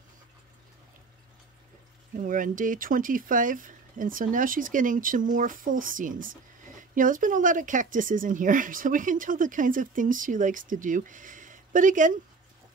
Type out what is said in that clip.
And we're on day 25, and so now she's getting to more full scenes. You know, there's been a lot of cactuses in here, so we can tell the kinds of things she likes to do. But again,